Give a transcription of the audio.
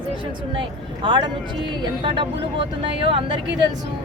Organisations ఉన్నాయి. ఆడ నుంచి ఎంత డబ్బులు పోతున్నాయో అందరికీ తెలుసు.